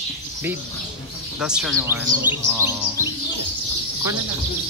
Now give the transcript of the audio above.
Babe, the Australian one. Oh. Kuha na lang.